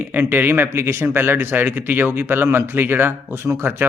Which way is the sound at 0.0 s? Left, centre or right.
Right.